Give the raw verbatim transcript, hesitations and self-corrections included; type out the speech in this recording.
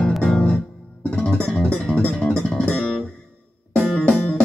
(no speech)